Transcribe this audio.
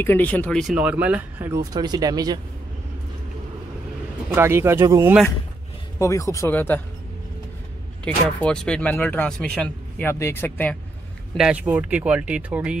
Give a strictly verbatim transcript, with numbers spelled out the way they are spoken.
Condition थोड़ी सी normal है, roof थोड़ी सी डैमेज है। गाड़ी का जो रूम है वो भी खूबसूरत है, ठीक है। Four speed manual transmission ये आप देख सकते हैं। डैशबोर्ड की क्वालिटी थोड़ी।